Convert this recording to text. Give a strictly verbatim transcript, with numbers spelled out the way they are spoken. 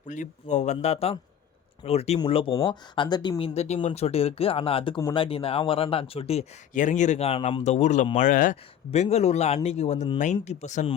புள்ளி வந்தால் தான் ஒரு டீம் உள்ளே போவோம். அந்த டீம் இந்த டீமுன்னு சொல்லிட்டு இருக்குது. ஆனால் அதுக்கு முன்னாடி நான் வரேன்டான்னு சொல்லிட்டு இறங்கியிருக்கான். நம்ம இந்த ஊரில் மழை. பெங்களூரில் அன்றைக்கி வந்து நைன்ட்டி பர்சன்ட்.